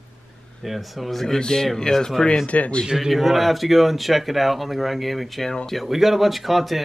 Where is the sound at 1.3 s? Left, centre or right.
Centre.